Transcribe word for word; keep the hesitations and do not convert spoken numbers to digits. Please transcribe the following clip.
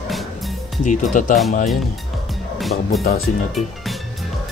Dito tatama yan eh. Baka butasin niya to eh.